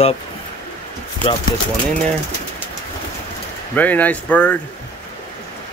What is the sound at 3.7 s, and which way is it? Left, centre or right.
Speech, centre.